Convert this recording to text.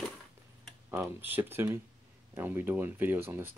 shipped to me, and I'll be doing videos on this.